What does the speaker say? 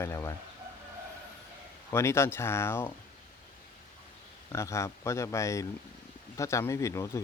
ไปแล้ววะ วันนี้ตอนเช้า นะครับ ก็จะไป ถ้าจำไม่ผิดรู้สึก